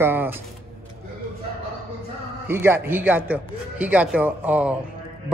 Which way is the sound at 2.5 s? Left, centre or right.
Centre.